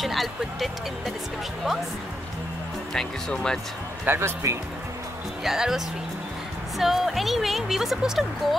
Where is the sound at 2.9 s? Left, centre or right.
Centre.